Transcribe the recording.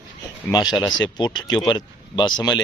माशाल्लाह से पुठ के ऊपर बात समझ।